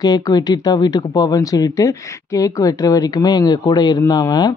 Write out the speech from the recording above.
Cake வெட்டிட்டு தான் வீட்டுக்கு போவேன்னு சொல்லிட்டு கேக் வெட்டுற வரைக்குமே எங்கள் கூட இருந்தான் அவன்.